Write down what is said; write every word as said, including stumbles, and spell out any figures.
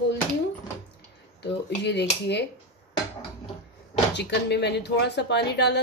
खोलती हूँ तो ये देखिए, चिकन में मैंने थोड़ा सा पानी डाला।